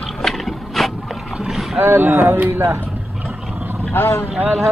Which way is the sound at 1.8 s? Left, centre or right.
Right.